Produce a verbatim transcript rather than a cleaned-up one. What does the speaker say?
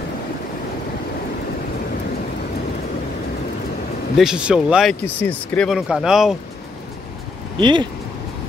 Deixe o seu like, se inscreva no canal e...